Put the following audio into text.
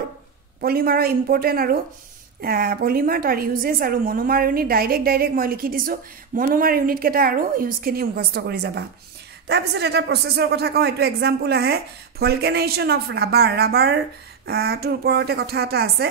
পলিমাৰৰ important আৰু polymer, তাৰ uses আৰু মনোমাৰ unit direct direct মই লিখি দিছোঁ। মনোমাৰ ইউনিটকেইটা আৰু ইউজখিনি মুখস্থ কৰি যাবা। তাৰপিছত এটা প্ৰচেছৰ কথা কওঁ, এইটো এক্সাম্পল আহে, ভলকেনাইজেশ্যন অফ ৰাবাৰ। ৰাবাৰটোৰ ওপৰতে কথা এটা আছে।